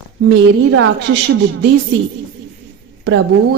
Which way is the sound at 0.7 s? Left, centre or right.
Right.